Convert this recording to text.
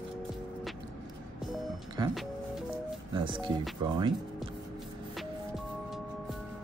Okay, let's keep going.